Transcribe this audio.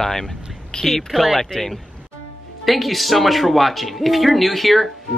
Time, keep collecting. Thank you so much for watching. If you're new here,